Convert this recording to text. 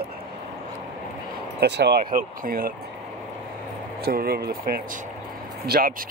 That's how I help clean up. Throw it over the fence. Job.